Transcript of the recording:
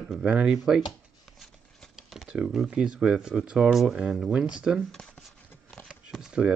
Vanity plate. Two rookies with Otoro and Winston. Should still get